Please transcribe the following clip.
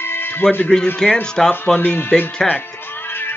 To what degree you can, stop funding big tech.